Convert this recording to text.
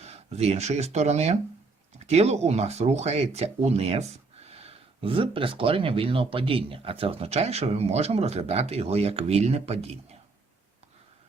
З іншої сторони, тіло у нас рухається униз з прискоренням вільного падіння, а це означає, що ми можемо розглядати його як вільне падіння.